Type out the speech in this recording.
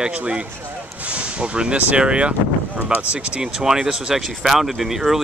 Actually, over in this area from about 1620. This was actually founded in the early